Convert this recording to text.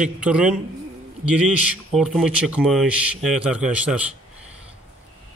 Enjektörün giriş hortumu çıkmış. Evet arkadaşlar.